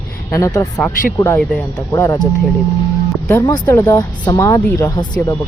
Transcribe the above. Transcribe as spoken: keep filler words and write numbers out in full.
ನನ್ನ ಹತ್ರ ಸಾಕ್ಷಿ ಕೂಡ ಇದೆ ಅಂತ ಕೂಡ ರಜತ್ ಹೇಳಿದರು. ಧರ್ಮಸ್ಥಳದ ಸಮಾಧಿ ರಹಸ್ಯದ ಬಗ್ಗೆ.